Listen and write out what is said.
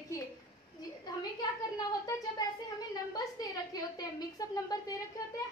देखिए हमें क्या करना होता है, जब ऐसे हमें नंबर्स दे रखे होते हैं, mix up number दे रखे होते हैं।